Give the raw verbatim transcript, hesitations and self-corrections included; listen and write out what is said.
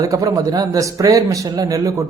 அதுக்கப்புறம் பார்த்தீங்கன்னா இந்த ஸ்ப்ரேயர் மிஷினில் நெல் கொட்டி.